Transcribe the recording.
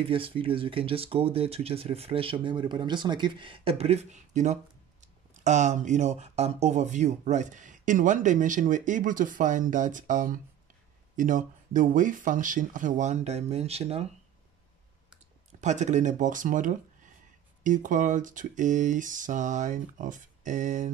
Previous videos, you can just go there to just refresh your memory, but I'm just going to give a brief, overview, right? In one dimension, we're able to find that, the wave function of a one-dimensional particle in a box model equal to a sine of n.